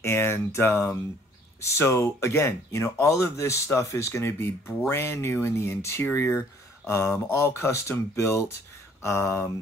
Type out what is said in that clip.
And so again, you know, all of this stuff is going to be brand new in the interior, all custom built.